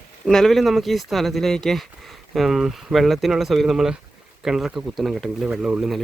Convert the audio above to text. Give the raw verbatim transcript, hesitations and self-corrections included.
നിലവിൽ നമുക്ക് ഈ സ്ഥലത്തിലേക്ക് ഉം, വെള്ളത്തിനുള്ള സൗകര്യം നമ്മൾ കിണറൊക്കെ കുത്തണം കേട്ടെങ്കിലേ വെള്ളമുള്ളൂ. നിലവിൽ.